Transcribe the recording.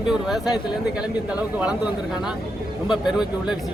ஒரு விவசாயத்திலேருந்து கிளம்பி இந்த அளவுக்கு வளர்ந்து வந்திருக்கான்னா ரொம்ப பெருமைக்கு உள்ள விஷயம்.